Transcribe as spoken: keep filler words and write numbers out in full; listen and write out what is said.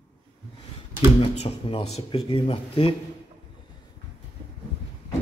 Qiymət çox münasib bir qiymətdir.